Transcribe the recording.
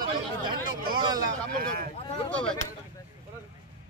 ଜାଣିନୁ କଣ ହେଲା।